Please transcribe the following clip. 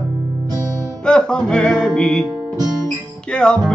Πεθαμένη και.